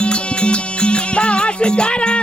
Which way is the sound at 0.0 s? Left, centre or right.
Left.